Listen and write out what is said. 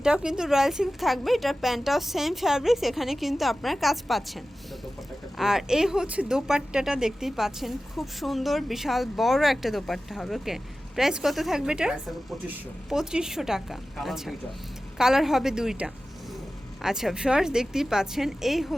এটাও কিন্তু royal silk থাকবে, এটার প্যান্টটাও সেম ফ্যাব্রিক্স, এখানে কিন্তু আপনার কাজ পাচ্ছেন। আর এই হচ্ছে দোপাট্টাটা দেখতেই পাচ্ছেন, খুব সুন্দর বিশাল বড় একটা দোপাট্টা হবে। ওকে, প্রাইস কত থাকবে এটা? 2500। 2500 টাকা। আচ্ছা, কালার হবে দুইটা। আচ্ছা ভিউয়ার্স দেখতেই পাচ্ছেন এই।